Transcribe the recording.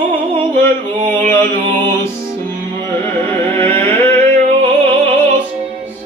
Voldos meos.